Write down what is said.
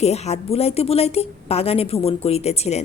হাত বুলাইতে বুলাইতে বাগানে ভ্রমণ করিতেছিলেন।